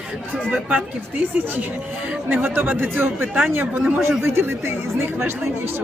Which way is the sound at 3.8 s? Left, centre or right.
Centre.